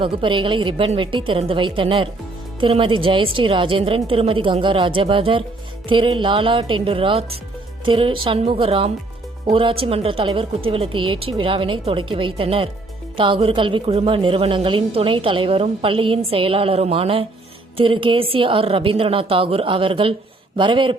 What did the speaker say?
வகுப்பறைகளை ribbon வெட்டி திறந்து வைத்தனர். திருமதி ஜெயஸ்ரீ ராஜேந்திரன், திருமதி கங்கா ராஜபதர், திரு லாலா டெண்டுராத், திரு சண்முகராம் ஊராட்சி மன்ற தலைவர் குத்துவிளக்கு ஏற்றி விழாவினை தொடக்கி வைத்தனர். தாகூர் கல்வி குழும நிறுவனங்களின் துணைத் தலைவரும் பள்ளியின் செயலாளருமான திரு KCR Rabindranath Tagore அவர்கள் வரவேற்பு.